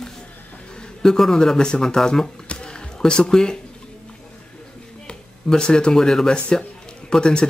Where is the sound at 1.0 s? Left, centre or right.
Centre.